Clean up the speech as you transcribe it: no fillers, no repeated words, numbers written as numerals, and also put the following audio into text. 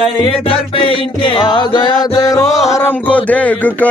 ये दर पे इनके आ गया तेरो हरम को देख कर।